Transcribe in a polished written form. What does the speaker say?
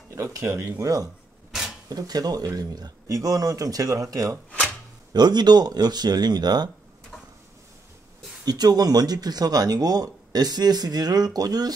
이렇게 열리고요. 이렇게도 열립니다. 이거는 좀 제거를 할게요. 여기도 역시 열립니다. 이쪽은 먼지 필터가 아니고 SSD를 꽂을